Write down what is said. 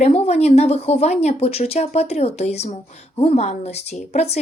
Спрямовані на виховання почуття патріотизму, гуманності,